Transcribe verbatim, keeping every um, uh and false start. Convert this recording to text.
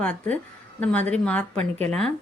பார்த்து இந்த மாதிரி மார்க் பண்ணிக்கலாம்.